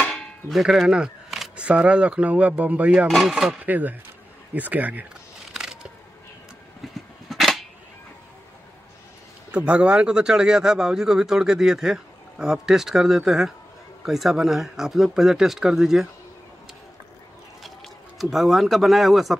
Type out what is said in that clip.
देख रहे हैं ना, सारा लखनऊआ बम्बईया अमरूद सब फेल है इसके आगे। तो भगवान को तो चढ़ गया था, बाबूजी को भी तोड़ के दिए थे। अब आप टेस्ट कर देते हैं कैसा बना है। आप लोग पहले टेस्ट कर दीजिए। भगवान का बनाया हुआ सब।